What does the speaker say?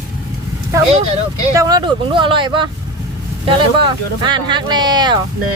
เจ้า เอ๊ะจ้ะลูกเอ๊ะ เจ้าเราดูดบังดูอร่อยป่ะเจ้าเลยป่ะอ่านฮักแล้ว